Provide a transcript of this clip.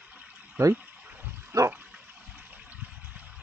¿Ahí? No.